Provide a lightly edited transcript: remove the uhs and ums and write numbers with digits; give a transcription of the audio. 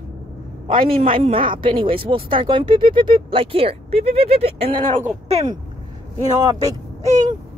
I mean, my mop anyways, will start going beep, beep, beep, beep, like here, beep, beep, beep, beep, beep, and then it'll go bim, you know, a big bing.